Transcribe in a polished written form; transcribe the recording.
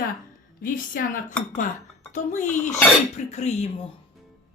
Вівсяна крупа, то ми її ще й прикриємо.